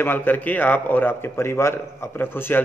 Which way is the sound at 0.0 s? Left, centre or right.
Left.